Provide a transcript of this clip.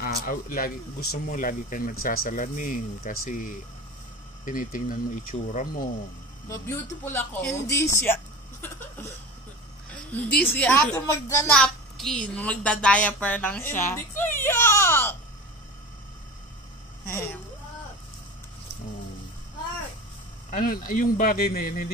Lagi, gusto mo lagi kang nagsasalamin kasi tinitingnan mo itsura mo. Beautiful ako. Hindi si ate magna-napkin. Magda-diaper lang siya. Hindi kaya. Eh. Oh. Ano, yung bagay na yun, hindi.